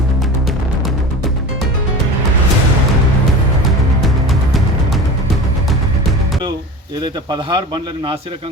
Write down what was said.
ఏదైతే 16 బండ్లను నాసిరకం.